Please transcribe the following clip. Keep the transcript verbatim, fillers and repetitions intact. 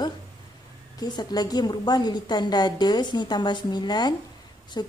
Okey, satu lagi yang berubah lilitan dada, sini tambah sembilan. So